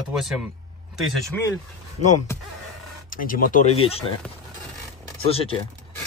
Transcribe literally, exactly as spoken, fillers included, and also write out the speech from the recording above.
восемь тысяч миль. Но эти моторы вечные. Слышите?